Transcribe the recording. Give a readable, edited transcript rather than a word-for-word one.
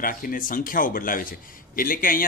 રાખીને સંખ્યાઓ બદલાવે છે. એટલે કે અહીંયા.